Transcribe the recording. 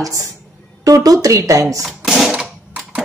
2 to 3 times.